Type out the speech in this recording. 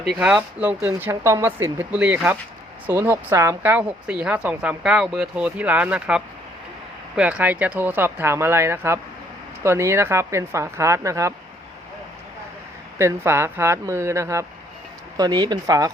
สดีครับโรงกลึงช่างต้อมวัดสินเพชรบุรีครับ 0639645239 เบอร์โทรที่ร้านนะครับ เผื่อใครจะโทรสอบถามอะไรนะครับ ตัวนี้นะครับเป็นฝาคาร์ดนะครับ เป็นฝาคาร์ดมือนะครับ ตัวนี้เป็นฝา